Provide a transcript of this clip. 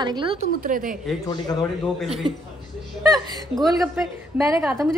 खाने के लिए तो तुम उतरे थे। एक छोटी कचौड़ी दो पिल गई। गोलगप्पे मैंने कहा था मुझे।